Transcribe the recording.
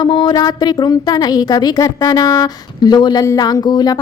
రాత్రి కృంతనైక వికర్తన లోలల్లాంగూల.